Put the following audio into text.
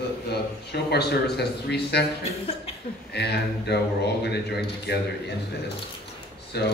The Shofar service has three sections, and we're all going to join together in this. So.